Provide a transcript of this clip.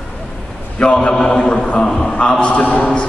Y'all have overcome obstacles.